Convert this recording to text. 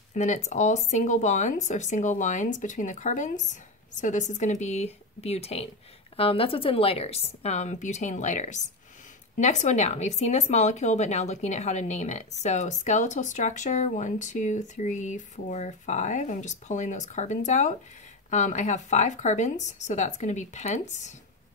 And then it's all single bonds or single lines between the carbons. So this is going to be butane. That's what's in lighters, butane lighters. Next one down, we've seen this molecule, but now looking at how to name it. So skeletal structure, 1, 2, 3, 4, 5. I'm just pulling those carbons out. I have 5 carbons, so that's going to be pent.